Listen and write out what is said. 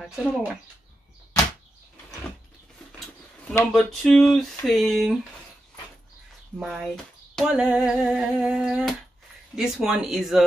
So number one. Number two thing, my wallet. This one is a